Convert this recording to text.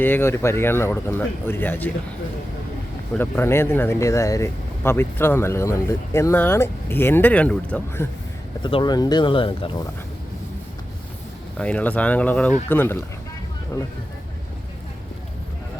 പ്രത്യേക ഒരു പരിഗണന കൊടുക്കുന്ന ഒരു രാജ്യം. ഇവിടെ പ്രണയത്തിന് അതിന്റേതായൊരു പവിത്രത നൽകുന്നുണ്ട് എന്നാണ് എന്റെ ഒരു കണ്ടുപിടുത്തം. എത്രത്തോളം ഉണ്ട് എന്നുള്ളത് എനിക്ക് അറിഞ്ഞൂടാ. അതിനുള്ള സാധനങ്ങളൊക്കെ അവിടെ വിൽക്കുന്നുണ്ടല്ലോ.